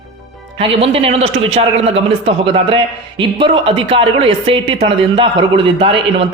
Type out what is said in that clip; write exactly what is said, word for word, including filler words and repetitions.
ಹಾಗೆ ಮುಂದಿನ ಇನ್ನೊಂದಷ್ಟು ವಿಚಾರಗಳನ್ನು ಗಮನಿಸ್ತಾ ಹೋಗೋದಾದ್ರೆ, ಇಬ್ಬರು ಅಧಿಕಾರಿಗಳು S I T ತಂಡದಿಂದ ಹೊರಗುಳಿದಿದ್ದಾರೆ ಎನ್ನುವಂತ.